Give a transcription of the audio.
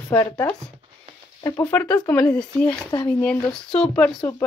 Ofertas. Expofertas, como les decía, está viniendo súper, súper.